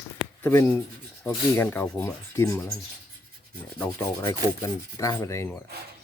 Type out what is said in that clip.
ถ้าเป็นฮอกกี้กันเก่าผมอะกินหมดแล้วเนี่ยดอกจอกอะไรครบกันร่าไปได้หมด